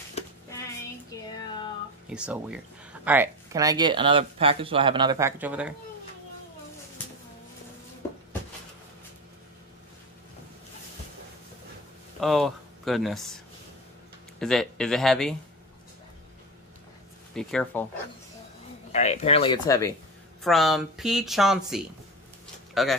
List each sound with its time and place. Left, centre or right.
1.1 s a sound: centre
2.0 s speech: centre
12.2 s speech: centre
14.4 s speech: centre
17.3 s speech: centre
18.9 s speech: centre
20.4 s speech: centre